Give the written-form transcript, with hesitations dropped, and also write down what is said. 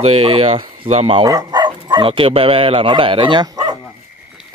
Dê ra máu, nó kêu be be là nó đẻ đấy nhá.